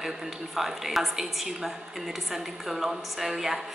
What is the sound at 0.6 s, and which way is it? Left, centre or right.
A woman's voice, centre.